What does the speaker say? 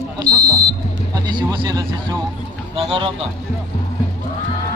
ꯑꯁꯨꯝꯅ ꯑꯅꯤꯁꯨꯕ ꯁꯦꯠ ꯑꯁꯤꯁꯨ ꯅꯥꯒꯥꯔꯥꯝꯅ.